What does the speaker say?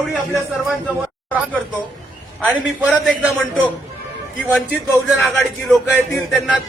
एवढी आपल्या सर्वांसमोर करतो आणि मी परत एकदा म्हणतो की वंचित बहुजन आघाडीची लोक येतील, त्यांना.